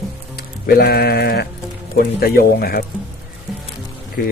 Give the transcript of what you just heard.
เวลา คนจะโยงอะครับ คือ